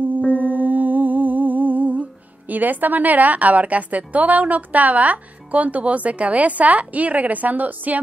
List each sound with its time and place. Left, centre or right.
0.3 s humming: right